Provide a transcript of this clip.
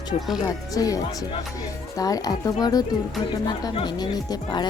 ছোট বাচ্চাই আছে, তার এত বড় দুর্ঘটনাটা মেনে নিতে পারা।